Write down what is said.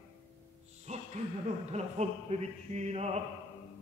Sotto il valor della fonte vicina.